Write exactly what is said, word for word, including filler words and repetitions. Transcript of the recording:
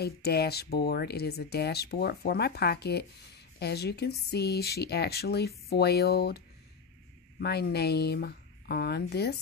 A dashboard. It is a dashboard for my pocket. As you can see, she actually foiled my name on this.